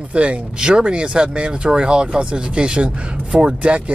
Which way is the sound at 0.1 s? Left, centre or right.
Right.